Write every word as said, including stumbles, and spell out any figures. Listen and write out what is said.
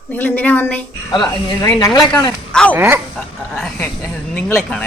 നിങ്ങൾ എന്തിനാ വന്നേ? അല്ല, ഞ- ഞങ്ങളെ കാണാൻ. നിങ്ങളെ കാണാൻ.